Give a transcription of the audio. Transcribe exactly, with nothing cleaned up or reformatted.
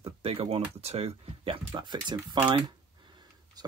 The bigger one of the two. Yeah, that fits in fine. So